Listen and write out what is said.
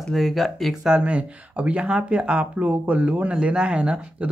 लगेगा एक साल में। अब यहाँ पे आप लोगों को लोन लेना है ना तो।